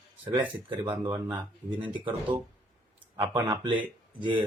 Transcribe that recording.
सगळ्या शेतकरी बांधवांना विनंती करतो, आपण आपले जे